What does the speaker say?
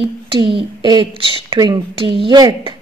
T H, 20th.